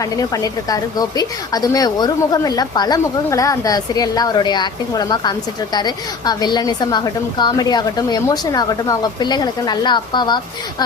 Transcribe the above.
Continue பண்ணிட்டு இருக்காரு கோபி. அதுவுமே ஒரு முகம் இல்லை, பல முகங்களை அந்த சீரியல்ல அவருடைய ஆக்டிங் மூலமாக காமிச்சிட்டு இருக்காரு. வில்லனிசம் ஆகட்டும், காமெடி ஆகட்டும், எமோஷன் ஆகட்டும், அவங்க பிள்ளைகளுக்கு நல்ல அப்பாவா,